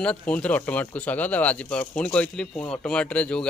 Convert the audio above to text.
ପୁଣି ଥରେ ଅଟୋମାର୍ଟକୁ ସ୍ୱାଗତ। ଆଉ ଆଜି ପୁଣି କହିଥିଲି, ପୁଣି ଅଟୋମାର୍ଟରେ ଯେଉଁ।